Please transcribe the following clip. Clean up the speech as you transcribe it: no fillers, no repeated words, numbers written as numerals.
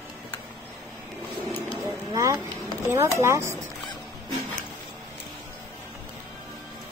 You know, last.